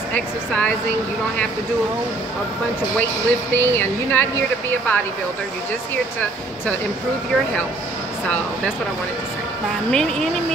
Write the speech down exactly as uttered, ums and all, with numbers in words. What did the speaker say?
Exercising. You don't have to do a, a bunch of weightlifting, and you're not here to be a bodybuilder. You're just here to, to improve your health. So that's what I wanted to say. By many, any.